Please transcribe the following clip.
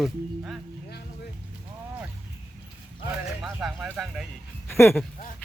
ฮะ โอ้ย ว่าได้มาสั่งมาทางไหนอีก